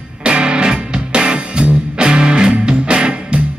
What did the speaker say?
(no speech)